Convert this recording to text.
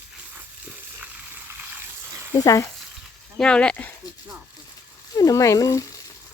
นี่ใส่ เงาแหละ หน่อไม้มัน